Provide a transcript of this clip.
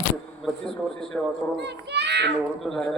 32 वर्षे सेवा करून ते निवृत्त झालेले.